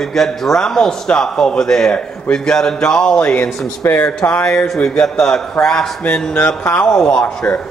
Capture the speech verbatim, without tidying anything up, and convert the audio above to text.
We've got Dremel stuff over there. We've got a dolly and some spare tires. We've got the Craftsman uh, power washer.